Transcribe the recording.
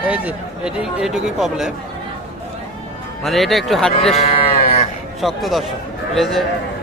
এই যে এইটুকুই প্রবলেম, মানে এটা একটু হাড্ডিটা শক্ত দর্শক, লেজে।